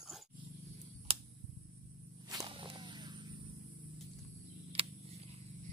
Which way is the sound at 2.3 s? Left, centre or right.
Centre.